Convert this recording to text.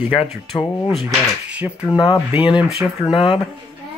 You got your tools, you got a shifter knob, B&M shifter knob.